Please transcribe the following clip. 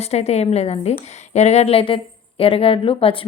First అయితే ఏం లేదండి, ఎర్రగడ్డలు పచ్చి.